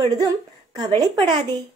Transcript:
பொழுதும் கவலைப்படாதே.